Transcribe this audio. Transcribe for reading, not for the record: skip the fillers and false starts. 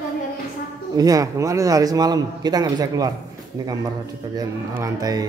Iya, kemarin hari semalam kita nggak bisa keluar. Ini kamar di bagian lantai.